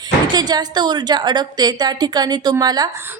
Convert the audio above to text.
इथे जास्त ऊर्जा अडकते त्या ठिकाणी तुम्हाला.